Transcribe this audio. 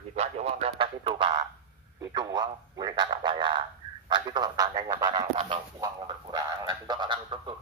Itu aja uang dalam tas itu, Pak. Itu uang milik kakak saya. Nanti kalau seandainya barang atau uang yang berkurang, nanti Bapak kami tuntut.